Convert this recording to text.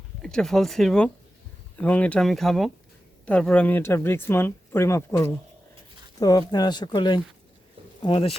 একটা ফল ছিঁড়ব এবং এটা আমি খাবো, তারপর আমি এটা ব্রিক্স মান পরিমাপ করব। তো আপনারা সকলেই আমাদের।